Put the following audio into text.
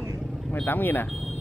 18.000 à?